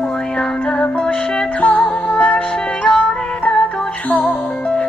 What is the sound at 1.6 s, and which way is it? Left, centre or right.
Music, left.